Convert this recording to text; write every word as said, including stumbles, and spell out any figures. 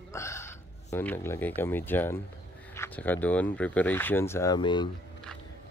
Doon, naglagay kami dyan. Tsaka doon, preparation sa aming.